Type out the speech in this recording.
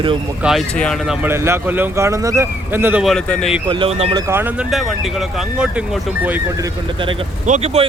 ഒരു കാഴ്ചയാണ് നമ്മൾ എല്ലാ കൊല്ലവും കാണുന്നത് എന്നതുപോലെ തന്നെ ഈ കൊല്ലവും നമ്മൾ കാണുന്നുണ്ട്. വണ്ടികളൊക്കെ അങ്ങോട്ടും ഇങ്ങോട്ടും പോയിക്കൊണ്ടിരിക്കുന്നുണ്ട്. തിരക്ക് നോക്കിപ്പോയി.